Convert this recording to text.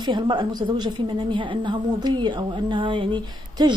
فيها المرأة المتزوجة في منامها أنها مضيئة وأنها يعني.